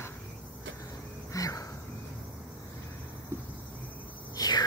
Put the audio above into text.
아이고.